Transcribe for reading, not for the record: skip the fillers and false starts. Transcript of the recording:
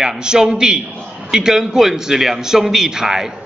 两兄弟，一根棍子，两兄弟抬。